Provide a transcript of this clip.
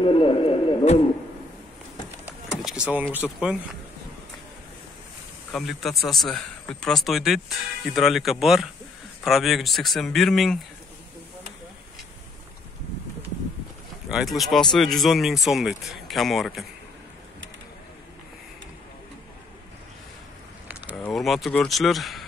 Ички салонун көрсөтүп коеюн. Комплектациясы бүт простой дейт, гидравлика бар, пробеги 181 000. Айтылыш баасы 110 000 сом дейт, ками бар экен. Урматтуу көрүүчүлөр.